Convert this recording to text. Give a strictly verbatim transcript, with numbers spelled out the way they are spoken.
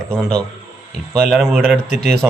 ക്കുന്നുണ്ടാവും. ഇപ്പോൾ എല്ലാവരും വീടെടുത്തിട്ട്.